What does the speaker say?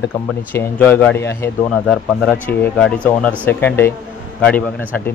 कंपनीची एन्जॉय गाडी आहे, 2015ची आहे. गाडीचं ओनर सेकंड आहे. गाडी बघण्यासाठी.